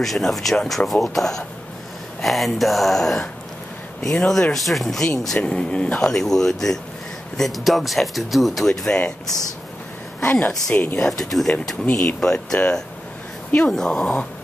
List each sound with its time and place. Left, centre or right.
0.0 s speech: centre
5.4 s speech: centre
10.2 s speech: left
11.0 s speech: centre
11.8 s speech: centre
13.6 s speech: centre